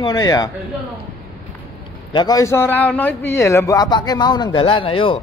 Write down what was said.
Ngono ya. Lah kok iso ora ono iki piye? Lah mbok apake mau nang dalan ayo.